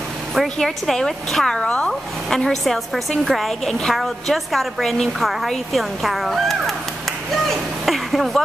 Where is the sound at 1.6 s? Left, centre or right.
Left.